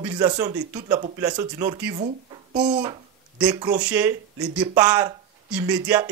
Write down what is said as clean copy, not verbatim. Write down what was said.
Mobilisation de toute la population du Nord Kivu pour décrocher le départ immédiat.